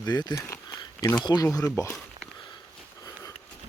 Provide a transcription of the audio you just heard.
Ходити і нахожу гриба.